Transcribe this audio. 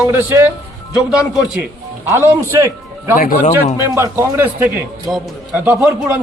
কংগ্রেসে যোগদান করছে। আলম শেখ গ্রাম পঞ্চায়েত মেম্বার কংগ্রেস থেকে দফরপুর।